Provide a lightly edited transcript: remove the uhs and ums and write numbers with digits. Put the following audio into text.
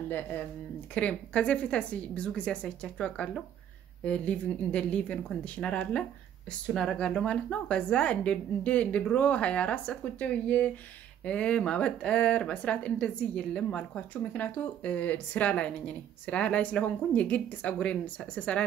ክሬም ከዚህ በፊት ብዙ ጊዜ አሳይቻችሁ አውቃለሁ። እንደ leave-in conditioner አለ፣ እሱን አደርጋለሁ ማለት ነው። ከዛ እንደ ድሮ 24 ሰዓት ቁጭ ብዬ ማበጠር መስራት እንደዚህ የለም አልኳችሁ። ምክንያቱ ስራ ላይ ነኝ፣ እኔ ስራ ላይ ስለሆንኩኝ የግድ ፀጉሬን ስሰራ።